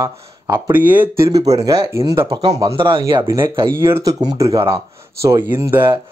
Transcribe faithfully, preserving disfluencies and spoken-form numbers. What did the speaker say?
அப்படியே திரும்பி போயிடுங்க, இந்த பக்கம் வந்துடாதீங்க அப்படின்னு கையெடுத்து கும்பிட்டுருக்காராம். ஸோ இந்த